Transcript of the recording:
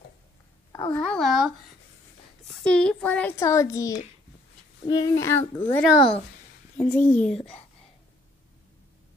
Oh, hello. See what I told you. You're now little. I can see you.